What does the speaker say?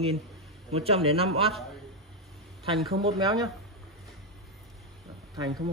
1105W, thành không bóp méo nhá, thành không.